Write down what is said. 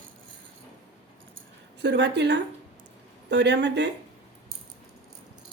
सुरुवातीला तोऱ्यामध्ये.